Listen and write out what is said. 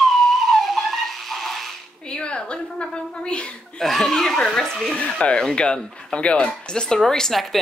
Are you looking for my phone for me? I need it for a recipe. All right, I'm going. I'm going. Is this the Rory snack bin?